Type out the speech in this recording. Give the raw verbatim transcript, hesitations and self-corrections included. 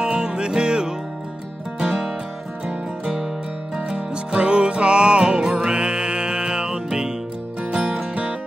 On the hill, there's crows all around me.